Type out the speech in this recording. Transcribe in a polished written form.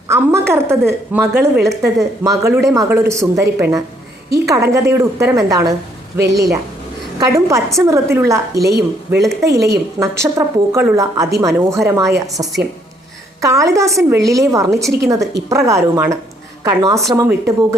അമ്മ കറുത്തത്, മകള് വെളുത്തത്, മകളുടെ മകളൊരു സുന്ദരി പെണ്ണ്. ഈ കടങ്കഥയുടെ ഉത്തരം എന്താണ്? വെള്ളില. കടും പച്ച നിറത്തിലുള്ള ഇലയും വെളുത്ത ഇലയും നക്ഷത്ര പൂക്കളുള്ള അതിമനോഹരമായ സസ്യം. കാളിദാസൻ വെള്ളിലയെ വർണ്ണിച്ചിരിക്കുന്നത് ഇപ്രകാരവുമാണ്. കണ്വാശ്രമം വിട്ടുപോകുന്ന.